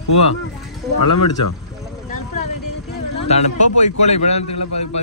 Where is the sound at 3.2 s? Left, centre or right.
Centre.